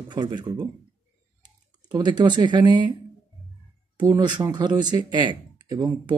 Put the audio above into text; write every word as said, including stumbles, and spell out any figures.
ফল বের করব। তোমরা দেখতে পাচ্ছ এখানে পূর্ণ সংখ্যা রয়েছে এক এবং।